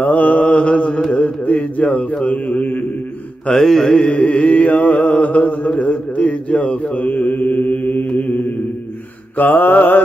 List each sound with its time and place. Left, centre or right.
0.0 s mantra: left
0.4 s mantra: left
3.5 s mantra: centre
4.1 s music: left
6.2 s speech: left
7.0 s mantra: left
9.4 s mantra: left